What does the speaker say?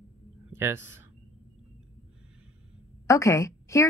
Yes. Okay, here.